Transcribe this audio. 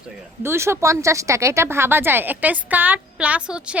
250 টাকা। এটা ভাবা যায়, একটা স্কার্ট প্লাস হচ্ছে।